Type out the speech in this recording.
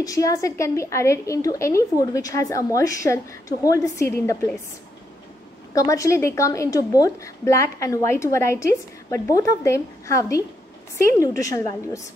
Chia seed can be added into any food which has a moisture to hold the seed in the place. Commercially, they come into both black and white varieties, but both of them have the same nutritional values.